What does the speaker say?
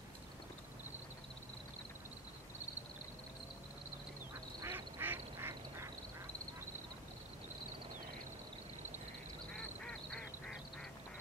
(no speech)